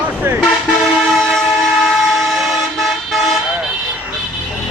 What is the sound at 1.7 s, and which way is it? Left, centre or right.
Toot, centre.